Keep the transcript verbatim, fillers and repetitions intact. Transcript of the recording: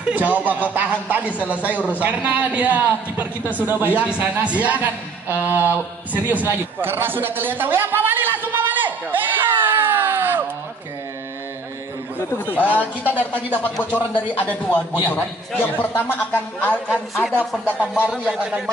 Coba kau tahan tadi selesai urusan. Karena dia kiper kita sudah baik Iya, di sana, silakan uh, serius lagi. Karena sudah kelihatan. Ya Pak Wali langsung Pak Wali. Eh. Oke. Uh, kita dari tadi dapat bocoran dari ada dua bocoran. Iya. Yang pertama akan akan ada pendatang baru yang akan main.